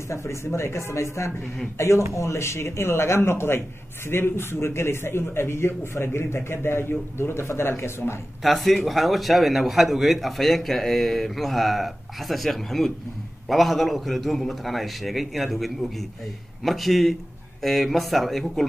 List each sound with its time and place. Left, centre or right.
0.1 s a man's voice: left
8.4 s a man's voice: centre